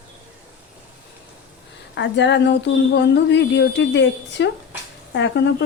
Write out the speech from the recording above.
আর যারা নতুন বন্ধু ভিডিওটি দেখছো এখনও।